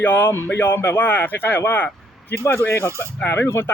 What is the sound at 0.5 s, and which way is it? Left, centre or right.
Speech, left.